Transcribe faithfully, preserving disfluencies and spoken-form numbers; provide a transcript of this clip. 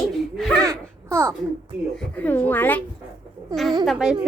ห้า หก หัวและ อ่ะต่อไป